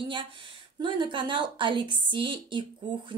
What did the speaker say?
Ну и на канал Алексей и Кухня.